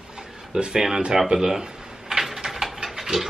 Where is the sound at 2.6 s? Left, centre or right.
Centre.